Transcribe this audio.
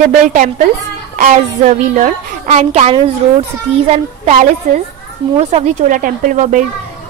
They built temples, as we learned, and canals, roads, cities and palaces. Most of the Chola temple were built.